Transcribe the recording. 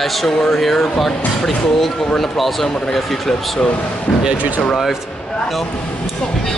So we're here back, it's pretty cold, but we're in the plaza and we're gonna get a few clips, so yeah, Jude's arrived. No.